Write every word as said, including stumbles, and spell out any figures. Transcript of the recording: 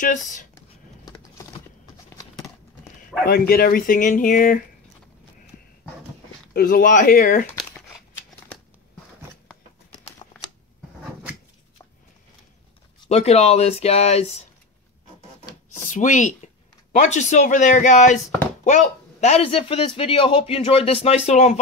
Just if I can get everything in here. There's a lot here. Look at all this, guys. Sweet. Bunch of silver there, guys. Well, that is it for this video. Hope you enjoyed this nice little unboxing.